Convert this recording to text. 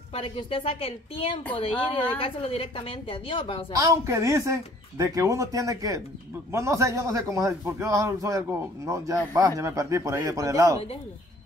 Para que usted saque el tiempo de ir y dedicárselo directamente a Dios, va, o sea. Aunque dicen de que uno tiene que, bueno, no sé, yo no sé cómo es, porque yo soy algo, no, ya va, ya me perdí por ahí, por el lado. Déjelo.